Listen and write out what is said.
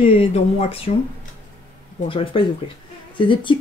Et dans mon Action, bon, j'arrive pas à les ouvrir. C'est des petits